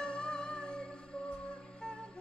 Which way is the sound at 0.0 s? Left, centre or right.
Centre.